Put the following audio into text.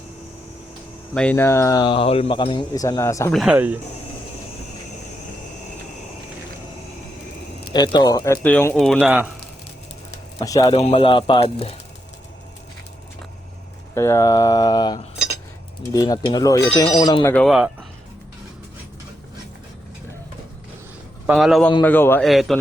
May nahulma kaming isa na sablay. Ito yung una. Masyadong malapad. Kaya hindi na tinuloy. Ito yung unang nagawa. Pangalawang nagawa, eto.